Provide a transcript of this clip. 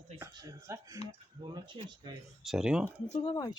Tej skrzynce? Bo ona ciężka jest. Serio? No to dawajcie.